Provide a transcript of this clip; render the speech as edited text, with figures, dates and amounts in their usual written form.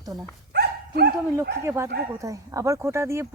না, কিন্তু আমি লক্ষ্মীকে বাঁধবো কোথায়? আবার খোঁটা দিয়ে।